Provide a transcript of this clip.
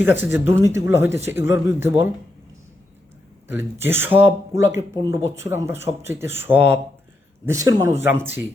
ঠিক আছে, যে দুর্নীতিগুলো হইতেছে এগুলোর বিরুদ্ধে বল। তাহলে যেসবগুলোকে 15 বছর আমরা সবচেয়ে সব দেশের মানুষ জানছি।